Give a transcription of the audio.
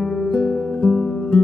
(no speech)